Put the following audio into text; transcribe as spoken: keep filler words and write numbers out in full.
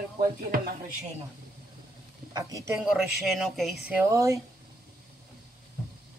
Cuál tiene más relleno. Aquí tengo relleno que hice hoy.